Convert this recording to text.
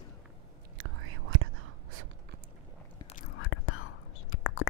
Alright, what are those? What are those?